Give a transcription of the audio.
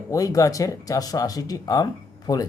ওই গাছের 480টি আম ফলেছে।